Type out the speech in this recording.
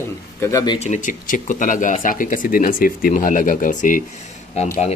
Kagabi, chine-check-check ko talaga. Sa akin kasi din ang safety mahalaga kasi ang pangit.